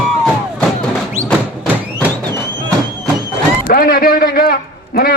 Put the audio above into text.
దాన్ని అదేవిధంగా మన.